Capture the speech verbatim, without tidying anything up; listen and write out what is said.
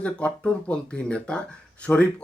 যে কট্টরপন্থী নেতা শরীফ।